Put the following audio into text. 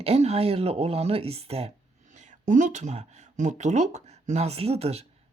En hayırlı olanı iste. Unutma, mutluluk nazlıdır.